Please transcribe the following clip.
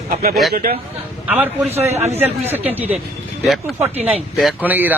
আপনার পরিচয়টা? আমার পরিচয়, আমি জেল পুলিশের ক্যান্ডিডেট 249। তো এক্ষুনি।